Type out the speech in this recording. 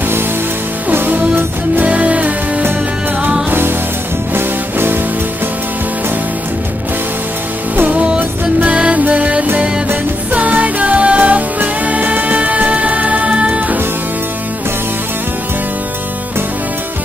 Who's the man? Who's the man that lives inside of me?